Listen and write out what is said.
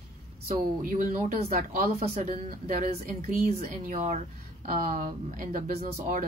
So you will notice that all of a sudden there is increase in your in the business order.